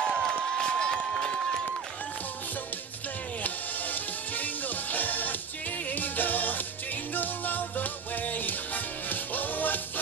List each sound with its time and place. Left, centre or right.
0.0 s a sound: centre
1.4 s run: centre
3.4 s music: left